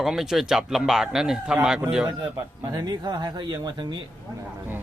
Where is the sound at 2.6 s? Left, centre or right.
Right.